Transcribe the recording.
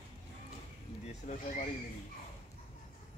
DSLR উঠাব পাৰি গ'লি নেকি?